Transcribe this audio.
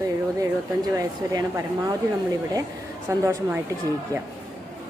70, 75 വയസ്സ് വരെയാണ് പരമാവധി നമ്മളിവിടെ സന്തോഷമായിട്ട് ജീവിക്കുക.